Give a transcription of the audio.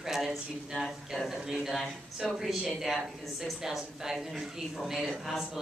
Credits, you did not get up and leave, and I so appreciate that because 6,500 people made it possible.